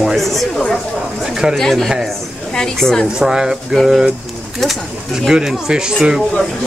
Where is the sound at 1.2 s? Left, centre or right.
Centre.